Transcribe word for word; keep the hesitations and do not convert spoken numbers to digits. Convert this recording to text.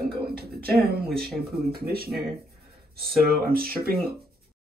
I'm going to the gym with shampoo and conditioner. So I'm stripping.